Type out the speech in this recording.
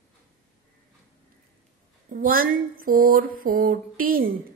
1 4 14.